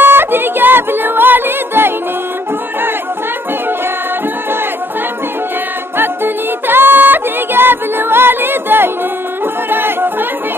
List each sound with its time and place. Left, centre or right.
0.0 s music: right
5.9 s music: right